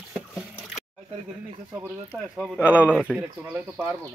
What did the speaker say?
ভালো ভালো আছে। তো পারবো।